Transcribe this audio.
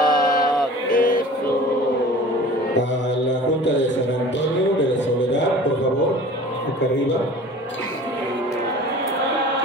A la Junta de San Antonio de la Soledad, por favor, acá arriba.